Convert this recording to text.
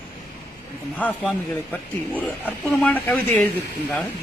இந்த மகா சுவாமிகளை பற்றி ஒரு அற்புதமான கவிதை எழுதியிருக்கின்றார்கள்.